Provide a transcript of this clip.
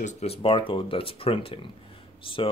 Just this barcode that's printing. So.